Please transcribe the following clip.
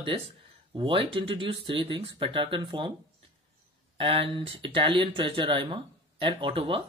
This Voigt introduced three things: Petrarchan form and Italian Treasure Rima and Ottawa.